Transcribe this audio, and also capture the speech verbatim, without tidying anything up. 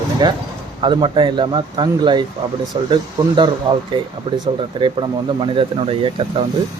அது மட்டும் இல்லாமல் தக் லைஃப் அப்படின்னு சொல்லிட்டு குண்டர் வாழ்க்கை அப்படி சொல்கிற திரைப்படம் வந்து மணிரத்னோட இயக்கத்தில் வந்து.